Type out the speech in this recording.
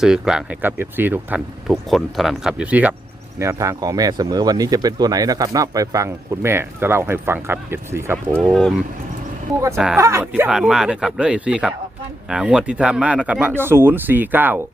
สื่อกลางให้กับ FC ทุกท่านทุกคนเท่านั้นครับ FC ครับแนวทางของแม่เสมอวันนี้จะเป็นตัวไหนนะครับเนาะไปฟังคุณแม่จะเล่าให้ฟังครับ FC ครับผม งวดที่ผ่านมานะครับเด้อ FC ครับ งวดที่ผ่านมานะครับว่า049